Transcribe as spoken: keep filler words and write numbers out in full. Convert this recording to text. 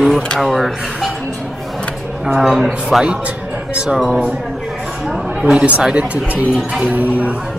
Our um, flight. So we decided to take a